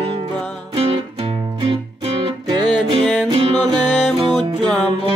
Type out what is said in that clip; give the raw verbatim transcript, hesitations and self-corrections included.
Teniéndole mucho amor.